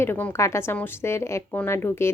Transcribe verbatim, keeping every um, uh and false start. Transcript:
এরকম কাঁটা চামচের এক কোনা ঢুকিয়ে।